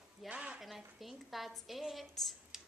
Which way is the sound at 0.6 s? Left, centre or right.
Centre.